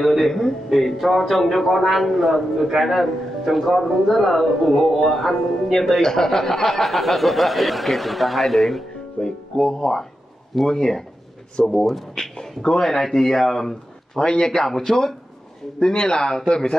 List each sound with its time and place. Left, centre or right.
0.0 s speech: centre
0.3 s speech: centre
9.2 s speech: centre
14.2 s speech: centre
15.9 s speech: left